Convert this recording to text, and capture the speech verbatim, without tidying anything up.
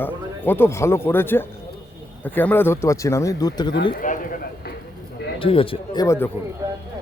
কত ভালো করেছে, ক্যামেরা ধরতে পারছি না আমি, দূর থেকে তুলি। ঠিক আছে, এবার দেখুন।